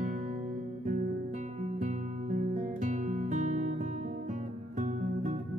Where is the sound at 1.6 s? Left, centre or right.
Right.